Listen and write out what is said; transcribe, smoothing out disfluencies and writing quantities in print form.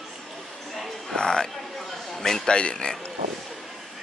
はい、明太でね。